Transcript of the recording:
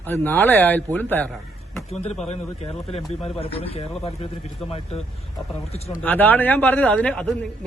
അത് നാളെ ആയാൽ പോലും തയ്യാറാണ്. മുഖ്യമന്ത്രി പറയുന്നത് കേരളത്തിലെ എംപിമാർ പലപ്പോഴും കേരള താല്പര്യത്തിന് വിരുദ്ധമായിട്ട് പ്രവർത്തിച്ചിട്ടുണ്ട്. അതാണ് ഞാൻ പറഞ്ഞത്. അത്.